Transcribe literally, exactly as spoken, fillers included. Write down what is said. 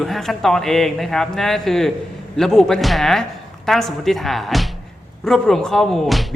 ห้า ขั้นตอนเองนะครับนั่นคือระบุปัญหาตั้งสมมติฐาน รวบรวมข้อมูล